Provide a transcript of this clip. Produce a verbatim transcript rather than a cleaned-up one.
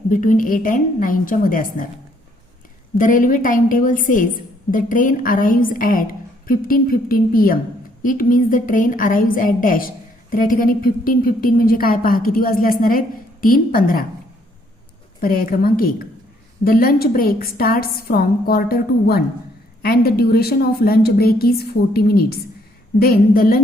Between eight and नाईनच्या मध्ये असणार. The railway time table says the train arrives at fifteen fifteen P M. It means the train arrives at dash. तर या ठिकाणी fifteen fifteen म्हणजे काय पहा, किती वाजले असणार आहेत? तीन पंधरा, पर्याय क्रमांक एक. The lunch break starts from quarter to one and the duration of lunch break is forty minutes. Then the lunch.